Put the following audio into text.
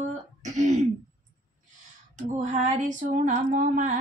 ଗୁହାରି ଶୁଣ ମୋ ମା।